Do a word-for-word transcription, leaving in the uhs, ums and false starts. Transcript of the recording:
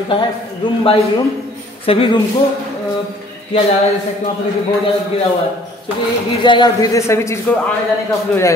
है room by room सभी room को किया जा रहा है। जैसे कि वहाँ पर देखिए बहुत ज़्यादा गिरा हुआ है, तो ये गिर जाएगा और धीरे धीरे सभी चीज़ को आने जाने का हो जाएगा।